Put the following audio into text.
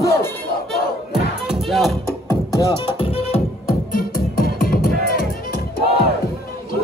Yo, yo.